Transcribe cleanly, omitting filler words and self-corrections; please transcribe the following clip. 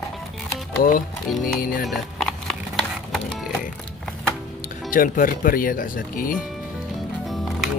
Oh, ini ada. Oke. Jangan barbar ya Kak Zaki.